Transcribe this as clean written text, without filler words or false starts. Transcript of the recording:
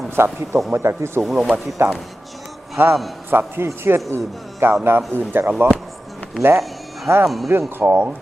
สัตว์ที่ตกมาจากที่สูงลงมาที่ต่ำ ห้ามสัตว์ที่เชือดอื่น กล่าวนามอื่นจากอัลลอฮ์ และห้ามเรื่องของ